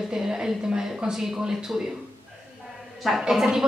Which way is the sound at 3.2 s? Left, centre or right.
Centre.